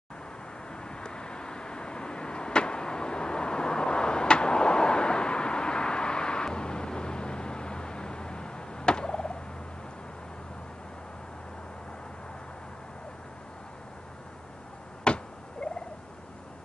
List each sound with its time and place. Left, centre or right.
0.8 s vehicle: left
15.1 s cat: left
15.6 s fowl: left